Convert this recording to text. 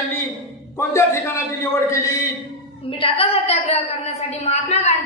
यांनी कोणत्या ठिकाणाची निवड केली? मिठाचा सत्याग्रह करण्यासाठी महात्मा गांधी.